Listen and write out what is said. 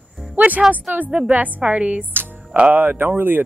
Which house throws the best parties? Don't really.